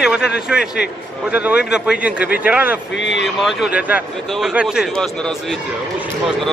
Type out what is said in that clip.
Вот это сегодняшний, вот этого именно поединка ветеранов и молодежи, это очень важно развитие, очень важно.